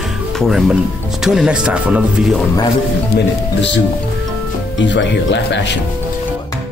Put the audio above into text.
Poor him. But tune in next time for another video on Maverick Minute, the zoo. He's right here, Laugh Action.